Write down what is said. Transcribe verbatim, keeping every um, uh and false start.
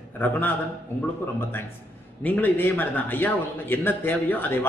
ரகுநாதன், உங்களுக்கும் ரொம்ப thanks. நீங்களும் இதே மாதிரி தான் ஐயா, உங்க என்ன தேவையோ அதை.